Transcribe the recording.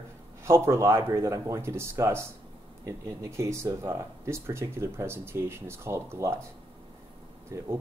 Helper library that I'm going to discuss in the case of this particular presentation is called GLUT, the